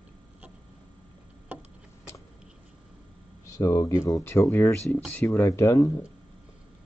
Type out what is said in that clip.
So give a little tilt here so you can see what I've done.